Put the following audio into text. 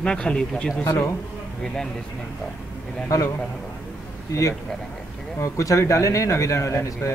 कितना खाली है पूछिए तो। Hello. VLAN listening पर, वीलैन हेलो। पर हम लोग ये करेंगे, ठीक है। कुछ अभी डाले नहीं ना वीलैन इस पर।